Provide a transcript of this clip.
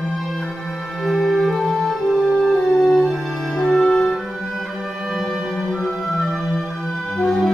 (no speech)